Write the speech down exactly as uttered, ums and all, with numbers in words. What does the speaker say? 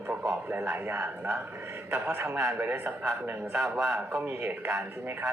ประกอบหลาย ๆ อย่างนะแต่พอทำงานไปได้สักพักหนึ่งทราบว่าก็มีเหตุการณ์ที่ไม่คาด